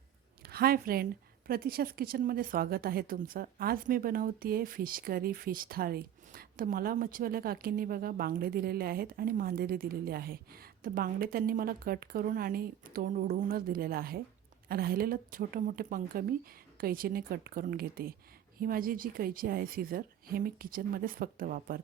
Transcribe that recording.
Hi friend, प्रतीक्षाच किचनमध्ये स्वागत आहे तुमचं. आज मी बनवते fish curry, fish थाळी. तर मला मच्छीवाल्या काकींनी बघा बांगडे दिलेले आहेत आणि मांदेली दिलेली आहे. तर बांगडे त्यांनी मला कट करून आणि तोंड उडवूनच दिलेलं आहे. राहिलेलं छोटं मोठे पंख मी कैचीने कट करून घेते. ही माझी जी कैची आहे सीझर, हे मी किचनमध्येच फक्त वापरते.